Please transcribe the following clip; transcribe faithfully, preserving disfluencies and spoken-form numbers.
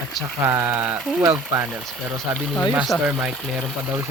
At saka twelve panels. Pero sabi ni Ayos, Master Mike, meron pa daw.